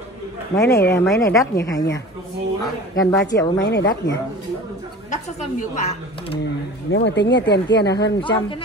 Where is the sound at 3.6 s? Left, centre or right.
Left.